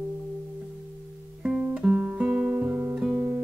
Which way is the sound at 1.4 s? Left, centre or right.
Centre.